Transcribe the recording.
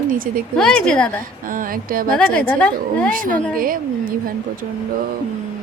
নিচে দেখতে পাচ্ছ দাদা একটা বাচ্চা আছে, তো ওর সঙ্গে ইভান প্রচণ্ড।